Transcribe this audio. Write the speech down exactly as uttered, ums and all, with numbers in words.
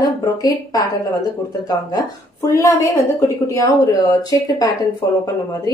Brocade பேட்டர்ன்ல வந்து கொடுத்துருக்காங்க. ஃபுல்லாவே வந்து குட்டி குட்டியா ஒரு check pattern follow பண்ண மாதிரி.